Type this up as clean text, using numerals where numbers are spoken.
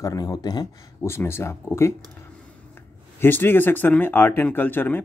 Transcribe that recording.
करने होते हैं उसमें से आपको। ओके, हिस्ट्री के सेक्शन में art and culture में।